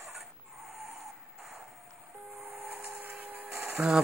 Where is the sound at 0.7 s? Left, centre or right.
Centre.